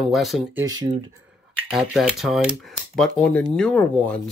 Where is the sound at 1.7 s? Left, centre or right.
Centre.